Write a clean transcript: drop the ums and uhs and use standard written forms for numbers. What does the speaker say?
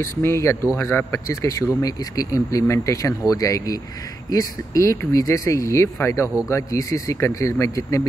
में या 2025 के शुरू में इसकी इम्प्लीमेंटेशन हो जाएगी। इस एक वीज़े से ये फ़ायदा होगा, GCC countries में जितने भी।